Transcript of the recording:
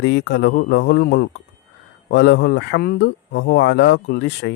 ஷரீக லஹு லஹுல் முல்க் வலஹுல் ஹம்து வஹுவ அலா குல்லி ஷை.